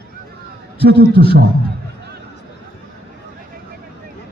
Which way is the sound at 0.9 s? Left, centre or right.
Right.